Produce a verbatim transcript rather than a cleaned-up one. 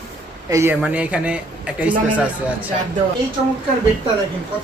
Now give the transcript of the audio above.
এই যে মানে এখানে একটা স্পেস আছে। আচ্ছা, এই চমৎকার বেডটা দেখেন।